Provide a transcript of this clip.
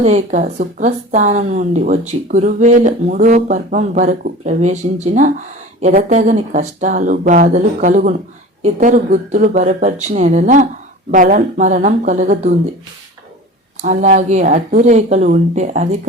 రేఖ శుక్రస్థానం నుండి వచ్చి గురువేలు మూడవ పర్వం వరకు ప్రవేశించిన ఎడతెగని కష్టాలు బాధలు కలుగును. ఇతరు గుర్తులు బలపరిచిన ఎడల బల మరణం కలుగుతుంది. అలాగే అడ్డురేఖలు ఉంటే అధిక.